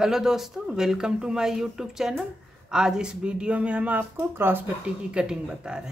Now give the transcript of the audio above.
Hello दोस्तों, welcome to my YouTube channel. आज इस वीडियो में हम आपको क्रॉस पट्टी की कटिंग बता रहे हैं।